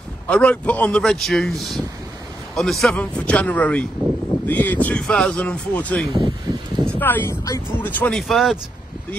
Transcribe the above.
I wrote Put On the Red Shoes on the 7th of January, the year 2014. Today, April the 23rd, the